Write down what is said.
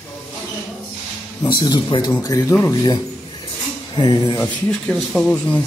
Нас ведут по этому коридору, где афишки расположены.